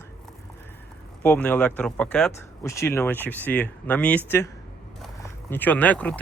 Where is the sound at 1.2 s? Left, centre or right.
Centre.